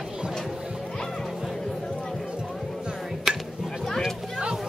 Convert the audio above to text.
That's a rip.